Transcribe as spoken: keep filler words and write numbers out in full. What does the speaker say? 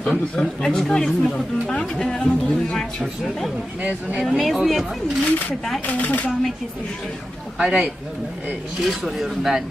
Açık öğretim okudum ben e, Anadolu Üniversitesi'nde. Mezuniyetin Mezuniyetim lisede e, Hoca Ahmet Yesevi. Hayır hayır. E, şeyi soruyorum ben.